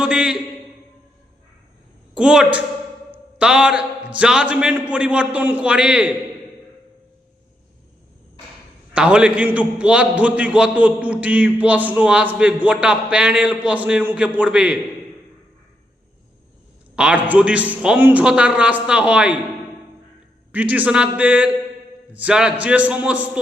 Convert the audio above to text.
যদি কোর্ট তার জাজমেন্ট পরিবর্তন করে, তাহলে কিন্তু পদ্ধতিগত ত্রুটি প্রশ্ন আসবে, গোটা প্যানেল প্রশ্নের মুখে পড়বে। আর যদি সমঝোতার রাস্তা হয়, পিটিশনারদের যারা যে সমস্ত